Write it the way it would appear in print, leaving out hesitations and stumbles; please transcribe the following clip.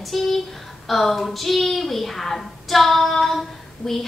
T, O, G, we have dog, we